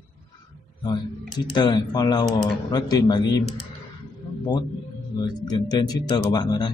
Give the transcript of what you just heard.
Rồi Twitter này, follow, retweet bài ghim, post, rồi điền tên Twitter của bạn vào đây.